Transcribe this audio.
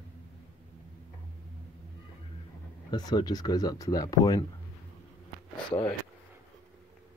That side just goes up to that point. So.